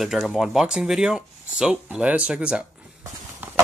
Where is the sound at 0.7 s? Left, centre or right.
Right.